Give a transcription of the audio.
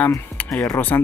rozando.